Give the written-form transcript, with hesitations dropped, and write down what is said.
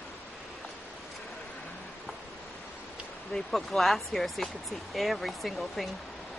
They put glass here so you can see every single thing.